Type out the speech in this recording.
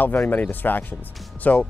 Very many distractions. So